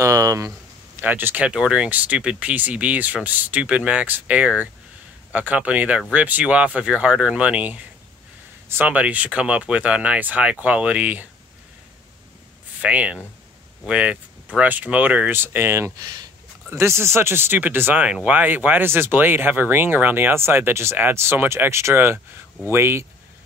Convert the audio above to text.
I just kept ordering stupid PCBs from stupid MaxAir, a company that rips you off of your hard-earned money. Somebody should come up with a nice high-quality fan with brushed motors, and this is such a stupid design. Why does this blade have a ring around the outside that just adds so much extra weight?